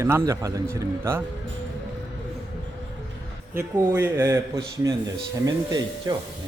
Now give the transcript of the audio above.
남자 화장실입니다. 입구에 보시면 이제 세면대 있죠.